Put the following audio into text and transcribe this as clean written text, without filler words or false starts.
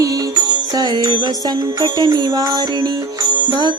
सर्वसंकटनिवारिणी।